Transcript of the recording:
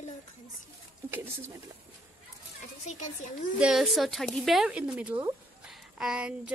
Okay, this is my pillow. I think so you can see. There's a teddy bear in the middle, and.